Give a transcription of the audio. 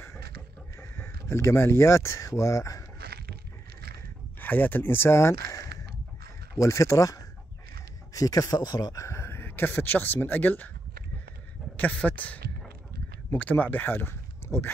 الجماليات وحياة الإنسان والفطرة في كفة أخرى، كفة شخص من أجل كفة مجتمع بحاله.